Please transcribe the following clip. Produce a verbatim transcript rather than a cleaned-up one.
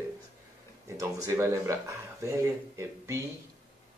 Então você vai lembrar, ah, velha é B.